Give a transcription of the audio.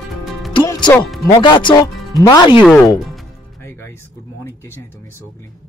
तुमचो मोगाचो Mario. Hi guys, good morning. कशें तुमी सगलीं?